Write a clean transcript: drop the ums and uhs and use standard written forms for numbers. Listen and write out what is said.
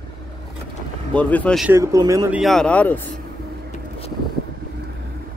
Bora ver se nós chegamos pelo menos ali em Araras.